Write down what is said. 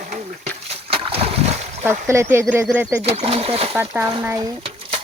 పసుకలు అయితే ఎగురు ఎగురైతే గట్టి మీదకైతే పడతా ఉన్నాయి.